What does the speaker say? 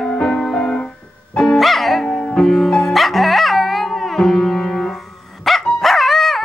(no speech)